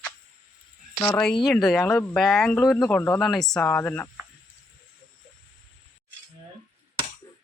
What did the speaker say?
നിറയെ ഉണ്ട്. ഞങ്ങൾ ബാംഗ്ലൂരിൽ നിന്ന് കൊണ്ടുവന്നാണ് ഈ സാധനം.